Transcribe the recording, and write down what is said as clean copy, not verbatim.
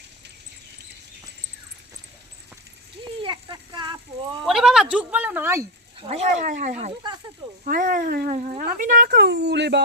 কি একটা কাপড়। ওরে বাবা, যুগ বলে নাই। হায় হায় হায় হায় হায়। জুক আছে তো। হায় হায় হায় হায় হায়, আমি না খাউলে।